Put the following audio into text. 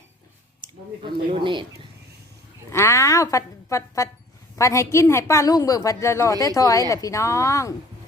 บ่มีคน มันรู้นี่ อ้าวผัดให้กินให้ป้าลุงเบิ่งผัดหล่อๆแท้ถอยแหละพี่น้อง